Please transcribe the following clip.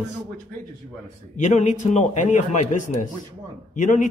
I know which pages you want to see. You don't need to know any of my business. Which one? You don't need